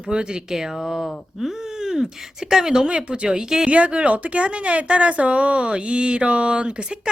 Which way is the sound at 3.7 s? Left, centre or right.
Right.